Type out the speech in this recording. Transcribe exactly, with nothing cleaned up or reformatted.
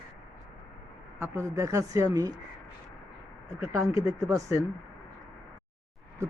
আপনাদের দেখাচ্ছি আমি, একটা টাঙ্কি দেখতে পাচ্ছেন। তো।